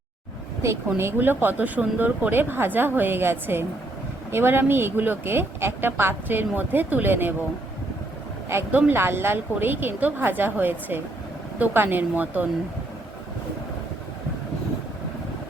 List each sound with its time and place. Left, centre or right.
0.6 s speech: right
8.4 s speech: right